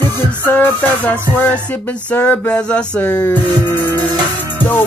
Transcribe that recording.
Sipping syrup as I swerve, sipping syrup as I serve. Dope.